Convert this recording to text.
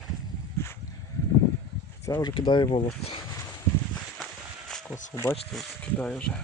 Ця вже кидає волос. Косу, бачите, кидає вже.